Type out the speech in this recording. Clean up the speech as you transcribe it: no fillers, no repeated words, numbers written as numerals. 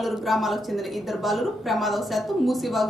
గ్రామాలకు చెందిన ఇద్దరు బాలురు ప్రమాదవశాత్తు మూసివాగు.